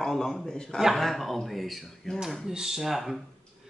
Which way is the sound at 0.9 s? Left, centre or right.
Centre.